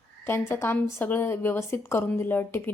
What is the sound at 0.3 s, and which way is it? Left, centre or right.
A woman's voice, left.